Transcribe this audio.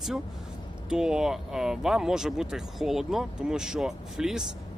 То вам може бути холодно, тому що фліс.